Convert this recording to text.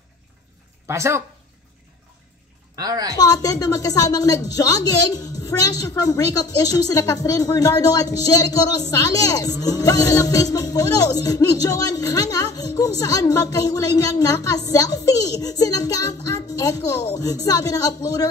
Pasok! Alright. Spotted na magkasamang nag-jogging, fresh from breakup issues sila Kathryn Bernardo at Jericho Rosales. Viral ang Facebook photos ni Joanne Cana kung saan magkahiwalay niyang naka-selfie sina Kath at Echo. Sabi ng uploader,